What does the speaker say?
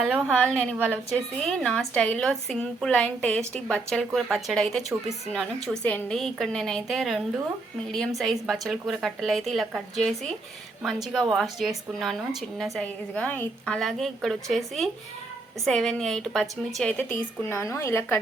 Hello hall, నేను ఇవాళ వచ్చేసి నా స్టైల్లో simple and tasty బచ్చల కూర పచ్చడి అయితే చూపిస్తున్నాను, చూసేయండి. ఇక్కడ నేనైతే రెండు మీడియం సైజ్ బచ్చల కూర కట్టలు అయితే ఇలా కట్ చేసి మంచిగా వాష్ చేసుకున్నాను చిన్న సైజుగా. అలాగే ఇక్కడ వచ్చేసి 7-8 పచ్చిమిర్చి అయితే తీసుకున్నాను. ఇలా కట్